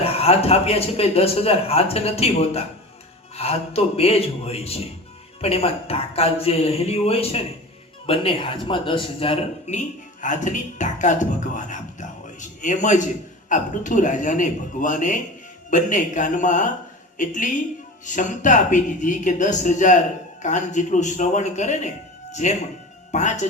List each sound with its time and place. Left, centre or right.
0.0 s a man's voice: left